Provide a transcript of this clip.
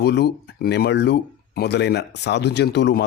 ఆవులు, నెమళ్ళు మొదలైన సాధు జంతువులు.